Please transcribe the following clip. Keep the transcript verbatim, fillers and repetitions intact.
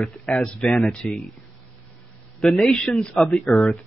As vanity. The nations of the earth.